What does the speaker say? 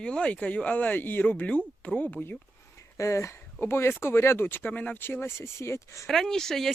Лайкаю, але і роблю, пробую. Обов'язково рядочками навчилася сіяти. Раніше я